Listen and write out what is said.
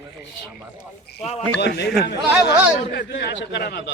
असं करा ना.